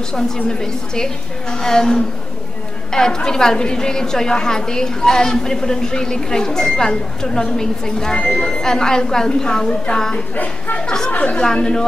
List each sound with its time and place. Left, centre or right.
0.5 s a woman's voice: centre
9.9 s a woman's voice: left
10.8 s a woman's voice: centre
11.1 s a woman's voice: left
11.3 s speech: left